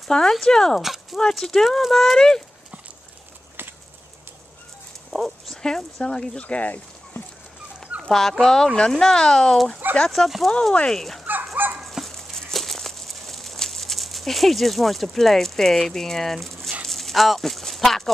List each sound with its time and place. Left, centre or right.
0.1 s speech: centre
5.1 s speech: centre
6.0 s speech: centre
8.1 s speech: centre
10.5 s speech: centre
11.0 s speech: centre
11.8 s dog: centre
12.4 s a sound: centre